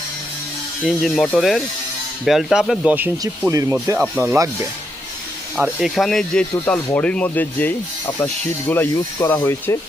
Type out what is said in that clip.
Engine মোটরের বেলটা আপনার 10 ইঞ্চি পুলির মধ্যে আপনার লাগবে। আর এখানে যে টোটাল বডির মধ্যে যেই আপনার শিটগুলো ইউজ করা হয়েছে।